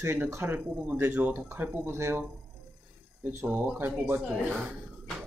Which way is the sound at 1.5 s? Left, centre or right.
Right.